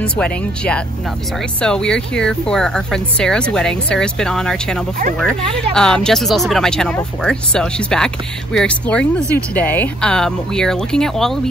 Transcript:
Wedding, Jet, no, sorry. So we are here for our friend Sarah's wedding. Sarah's been on our channel before. Jess has also been on my channel before, so she's back. We are exploring the zoo today. We are looking at wallaby.